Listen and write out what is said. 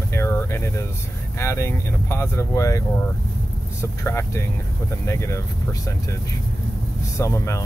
Error, and it is adding in a positive way or subtracting with a negative percentage some amount.